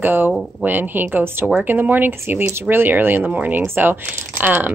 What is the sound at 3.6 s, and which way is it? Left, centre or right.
A woman's voice, right.